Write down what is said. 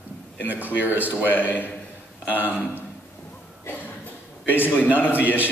In the clearest way. Basically, none of the issues.